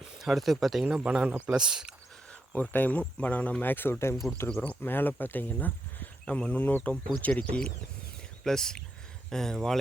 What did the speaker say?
அடுத்து பார்த்திங்கன்னா banana plus ஒரு time, banana maths ஒரு டைம் கொடுத்துருக்குறோம். மேலே பார்த்திங்கன்னா நம்ம நுண்ணூட்டம் பூச்செடிக்கு ப்ளஸ் வாழை.